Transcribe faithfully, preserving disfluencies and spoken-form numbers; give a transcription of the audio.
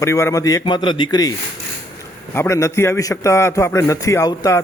પરિવારમાંથી એકમાત્ર દીકરી આપણે નથી આવી શકતા અથવા આપણે નથી આવતા.